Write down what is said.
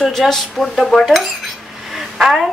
So just put the butter and